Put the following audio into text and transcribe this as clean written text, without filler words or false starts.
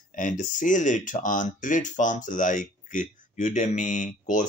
and sell it on platforms like Udemy,